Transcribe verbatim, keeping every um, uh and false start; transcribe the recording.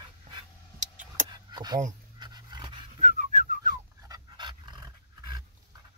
Kupon.